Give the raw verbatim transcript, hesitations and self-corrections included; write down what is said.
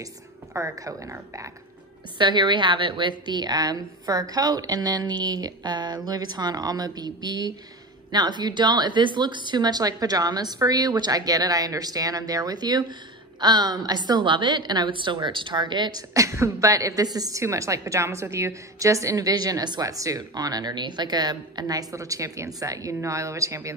Or a coat in our bag. So here we have it with the um, fur coat and then the uh, Louis Vuitton Alma B B. Now, if you don't, if this looks too much like pajamas for you, which I get it, I understand, I'm there with you. Um, I still love it and I would still wear it to Target. But if this is too much like pajamas with you, just envision a sweatsuit on underneath, like a, a nice little Champion set. You know I love a Champion.